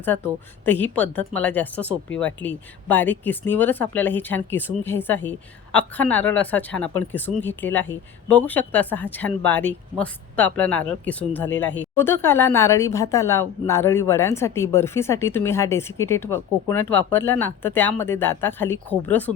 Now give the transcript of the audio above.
जातो. तर ही पद्धत मला जास्त सोपी वाटली. बारीक किसणीवरच आपल्याला हे छान किसून घ्यायचं आहे. अख्खा नारळ असा छान आपण किसून घेतलेला आहे. बघू शकता, असा हा छान बारीक मस्त आपला नारळ किसून झालेला आहे. मोदकाला, नारळी भाताला, नारळी वड्यांसाठी, बर्फीसाठी तुम्ही हा डेसिकेटेड कोकोनट वापरला ना, तर त्यामध्ये दाताखाली खोबरं.